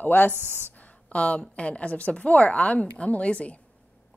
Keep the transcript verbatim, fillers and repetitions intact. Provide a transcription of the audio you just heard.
O S. Um, and as I've said before, I'm, I'm lazy.